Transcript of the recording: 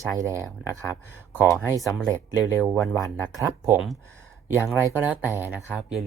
ใช้แล้วนะครับ ขอให้สำเร็จเร็วๆวันๆนะครับผม อย่างไรก็แล้วแต่นะครับอย่า